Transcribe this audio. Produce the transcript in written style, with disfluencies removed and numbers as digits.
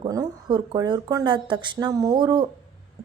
ಹುರ್ಕೊಳ್ಳಿ. ಹುರ್ಕೊಂಡಾದ ತಕ್ಷಣ 3.